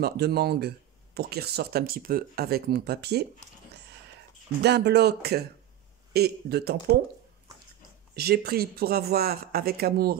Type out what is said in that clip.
De mangue pour qu'il ressorte un petit peu avec mon papier. D'un bloc et de tampons. J'ai pris pour avoir avec amour.